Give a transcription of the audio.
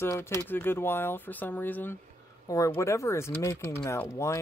Takes a good while for some reason. Alright, whatever is making that